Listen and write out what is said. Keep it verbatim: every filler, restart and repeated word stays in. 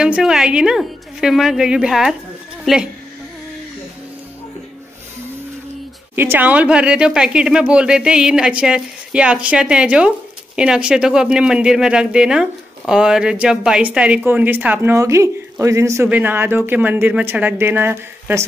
से वो आएगी ना, फिर मैं गई बिहार। ले ये चावल भर रहे थे, वो पैकेट में बोल रहे थे इन अच्छे ये अक्षत हैं जो, इन अक्षतों को अपने मंदिर में रख देना और जब बाईस तारीख को उनकी स्थापना होगी उस दिन सुबह नहा धो के मंदिर में छिड़क देना। रसोई।